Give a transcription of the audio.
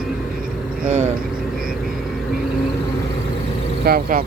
เออ ครับครับ